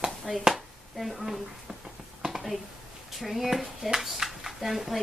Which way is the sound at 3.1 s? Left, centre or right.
Centre.